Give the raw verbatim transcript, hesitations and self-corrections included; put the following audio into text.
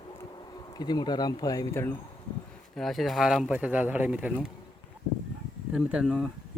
किती मोठा रामफळ आहे मित्रांनो. तर असे हा रामफळाचा झाड आहे मित्रांनो. तर मित्रांनो.